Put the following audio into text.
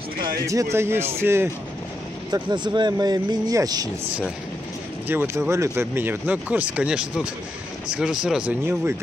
Где-то есть так называемая менячница, где вот валюту обменивают. Но курс, конечно, тут, скажу сразу, невыгодный.